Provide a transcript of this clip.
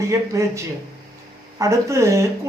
பேச்சு. அடுத்து.